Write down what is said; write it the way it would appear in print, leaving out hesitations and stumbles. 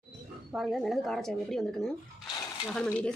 பாருங்கள், மிளகு காரச்சேவை எப்படி வந்திருக்குன்னு. அழகாக நம்ம வீட்டிலே.